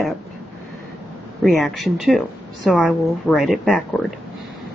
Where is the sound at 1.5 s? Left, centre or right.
Centre.